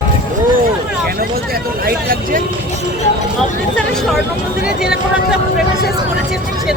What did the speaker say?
ও কেন বলতে এত লাইট লাগছে? অমৃতসরের স্বর্ণ মন্দিরে যেরকম একটা প্রেমিসেস করেছে, ঠিক।